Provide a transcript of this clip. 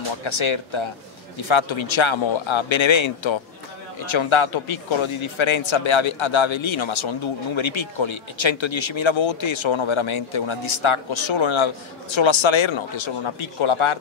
A Caserta di fatto vinciamo, a Benevento c'è un dato piccolo di differenza ad Avellino, ma sono numeri piccoli, e 110.000 voti sono veramente un distacco solo a Salerno, che sono una piccola parte.